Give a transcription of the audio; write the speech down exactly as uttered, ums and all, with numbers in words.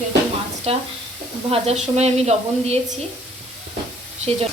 যেহেতু মাছটা ভাজার সময় আমি লবণ দিয়েছি, সেই জন্য।